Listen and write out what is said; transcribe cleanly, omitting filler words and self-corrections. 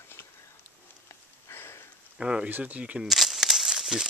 I don't know, he said you can. These.